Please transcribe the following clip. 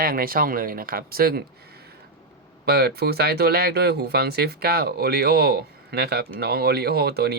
กในช่องเลยนะครับ ซึ่ง เปิด full size ตัวแรกด้วยหูฟัง Shift 9 Oreo นะครับ น้อง Oreo ตัวนี้